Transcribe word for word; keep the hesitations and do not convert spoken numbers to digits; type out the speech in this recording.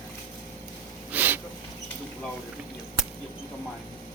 ก็ดุเราเดี๋ยวไปเหยียบเหยียบกูทำไม